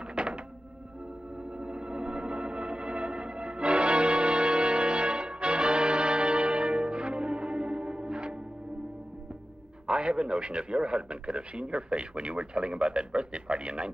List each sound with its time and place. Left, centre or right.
0.0 s thunk: right
1.4 s music: right
9.8 s a man's voice: right